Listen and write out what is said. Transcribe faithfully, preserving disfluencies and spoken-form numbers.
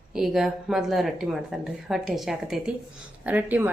ಈಗ ಮೊದ್ಲು ರೊಟ್ಟಿ ಮಾಡ್ತಾನೆ ರೀ, ಹೊಟ್ಟೆ ಹಸಿಯಾಕತೈತಿ ರೊಟ್ಟಿ.